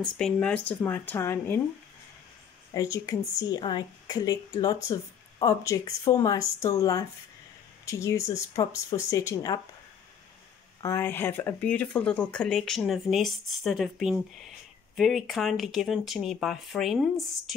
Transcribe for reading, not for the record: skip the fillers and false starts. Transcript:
Spend most of my time in. As you can see, I collect lots of objects for my still life to use as props for setting up. I have a beautiful little collection of nests that have been very kindly given to me by friends to